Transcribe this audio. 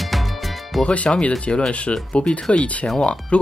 我和小米的结论是，不必特意前往。如果。